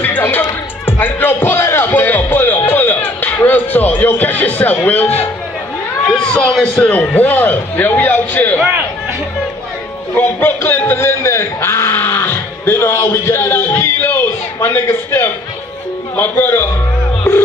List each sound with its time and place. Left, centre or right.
0.2 s speech: left
6.0 s cat: centre
6.8 s a man's voice: centre
10.1 s speech: left
13.9 s a sound: left
16.2 s a man's voice: left